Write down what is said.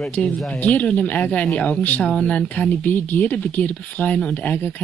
Der Begierde und dem Ärger in die Augen schauen, dann kann die Begierde Begierde befreien und Ärger kann